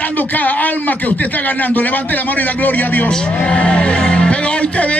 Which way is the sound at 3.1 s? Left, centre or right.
Left.